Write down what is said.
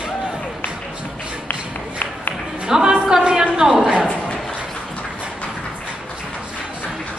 Nova Scotian Noutajat.